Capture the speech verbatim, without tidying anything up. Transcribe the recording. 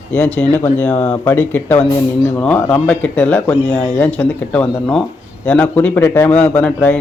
ஏஞ்சி நின்று கொஞ்சம் படி கிட்ட வந்து நின்றுக்கணும். ரொம்ப கிட்ட இல்லை, கொஞ்சம் ஏஞ்சி வந்து கிட்ட வந்துடணும். ஏன்னா குறிப்பிட்ட டைம் தான் பார்த்தீங்கன்னா ட்ரெயின்.